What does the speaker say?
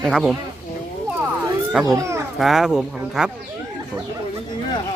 นะครับผม ครับผม ครับผม ขอบคุณครับ ผม